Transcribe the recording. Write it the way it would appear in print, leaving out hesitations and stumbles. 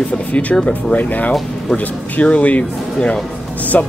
For the future, but for right now, we're just purely, sub.